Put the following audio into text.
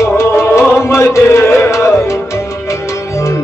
Mohammad Arabi.